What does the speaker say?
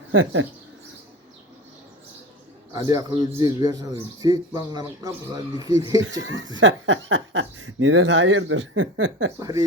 Ali Akı öldü değil, verseniz Seyit Bankanın kapısına dikey çıkmadı. Neden hayırdır? Parayı.